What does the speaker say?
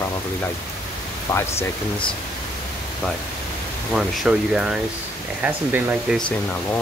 Probably like 5 seconds, but I wanted to show you guys. It hasn't been like this in a long